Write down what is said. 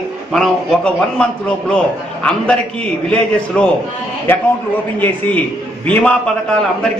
మనం ఒక 1 మంత్ లోపల అందరికీ విలేజెస్లో అకౌంట్లు ఓపెన్ చేసి బీమా పథకాలు అందరికీ.